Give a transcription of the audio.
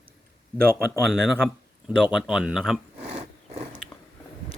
ดอกอ่อนๆเลยนะครับ ดอกอ่อนๆนะครับ